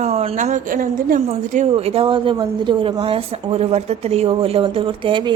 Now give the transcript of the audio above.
நமக்கு வந்து நம்ம வந்துட்டு ஏதாவது வந்துட்டு ஒரு மனசு ஒரு வருத்தத்துலேயோ இல்லை வந்து ஒரு தேவை.